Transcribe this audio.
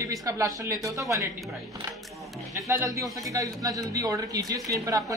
Piece का blaster लेते हो तो 180 प्राइस। जितना जल्दी हो सके गाइस उतना जल्दी ऑर्डर कीजिए। स्क्रीन पर आपको।